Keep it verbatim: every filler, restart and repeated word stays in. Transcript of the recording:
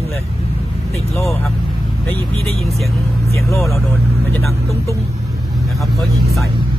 เลย ติดโล่ครับได้ยินพี่ได้ยินเสียงเสียงโล่เราโดนมันจะดังตุ้งตุ้ง นะครับเขายิงใส่